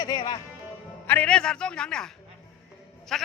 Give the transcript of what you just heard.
เท่ปะ อันนี้เด้สัตว์ส่งหยังเนี่ย